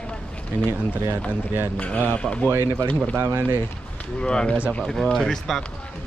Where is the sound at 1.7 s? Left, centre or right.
Left.